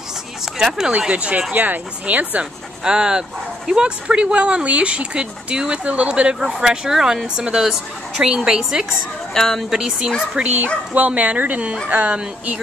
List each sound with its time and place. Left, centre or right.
0.6 s speech: centre
0.9 s speech: right
1.5 s speech: right
2.8 s speech: centre
9.3 s speech: centre
9.7 s speech: centre
10.3 s speech: right